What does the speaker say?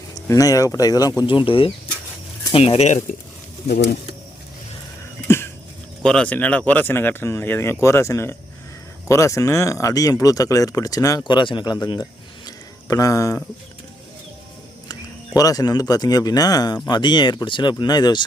இன்னும் ஏகப்பட்ட இதெல்லாம் கொஞ்சோண்டு நிறையா இருக்குது. இந்த பாருங்க, கோராசின். என்னடா கோராசினை காட்டுறேன்னு நினைக்காதீங்க. கோராசின்னு அதிகம் புழு தாக்கல் ஏற்பட்டுச்சுன்னா கோராசினை கலந்துக்குங்க. இப்போ நான் கோராசின் வந்து பார்த்திங்க அப்படின்னா அதிகம் ஏற்பட்டுச்சுன்னா அப்படின்னா இதை.